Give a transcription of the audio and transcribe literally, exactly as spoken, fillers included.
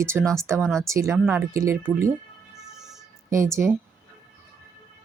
কিছু নাস্তা বানাচ্ছিলাম, নারকেলের পুলি। এই যে।